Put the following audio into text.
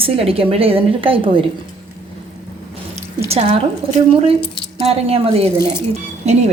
മിക്സിയിലടിക്കുമ്പോഴേ ഇതിനൊരു കയ്പ്പ് വരും. ഈ ചാറ് ഒരു മുറി നാരങ്ങ മതി ഇതിന്. ഇനി.